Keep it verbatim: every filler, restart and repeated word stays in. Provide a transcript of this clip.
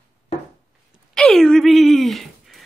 Hey, Ruby!